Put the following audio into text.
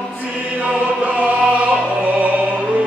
Tí ó dá ọ̀run.